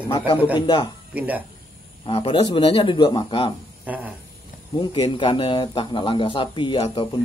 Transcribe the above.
Makam berpindah. Pindah. Nah, padahal sebenarnya ada dua makam. Mungkin karena tak nak langgar sapi ataupun.